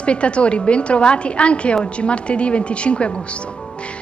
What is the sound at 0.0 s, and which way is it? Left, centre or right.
A woman's voice, left.